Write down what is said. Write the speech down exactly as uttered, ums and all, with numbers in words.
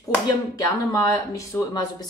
Probiere gerne mal mich so immer so ein bisschen.